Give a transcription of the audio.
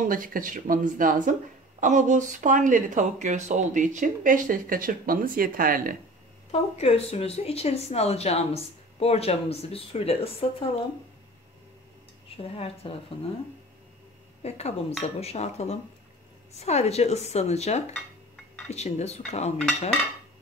10 dakika çırpmanız lazım. Ama bu spangleli tavuk göğsü olduğu için 5 dakika çırpmanız yeterli. Tavuk göğsümüzü içerisine alacağımız borcamımızı bir suyla ıslatalım. Şöyle her tarafını ve kabımıza boşaltalım. Sadece ıslanacak. İçinde su kalmayacak.